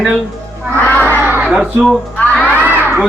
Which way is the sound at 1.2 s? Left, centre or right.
Right.